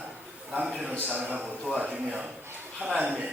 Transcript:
남편을 사랑하고 도와주며 하나님의.